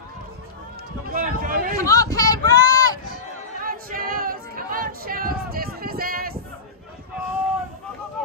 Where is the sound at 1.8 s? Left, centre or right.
Centre.